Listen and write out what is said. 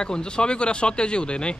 हुन्छ, सबै कुरा सत्य चाहिँ हुँदैन है।